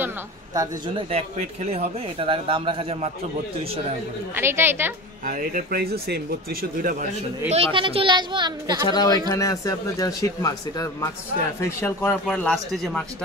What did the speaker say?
জন্য, তাদের জন্য এটা এক প্লেট খেলেই হবে। এটার দাম রাখা যায় মাত্র 3200 টাকা করে। আর এটা? আর এটার প্রাইসও সেম 3200, দুইটা ভার্সন। তো এখানে চলে আসবো আমরা। এছাড়াও এখানে আছে আপনার যারা শীট মাস্ক, এটা মাস্ক ফেশিয়াল করার পর লাস্টে যে মাস্কটা।